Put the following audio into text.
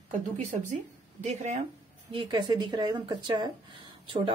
कद्दू की सब्जी। देख रहे हैं आप ये कैसे दिख रहा है, एकदम कच्चा है, छोटा।